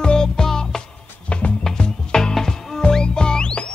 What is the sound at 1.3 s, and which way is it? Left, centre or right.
Music, left.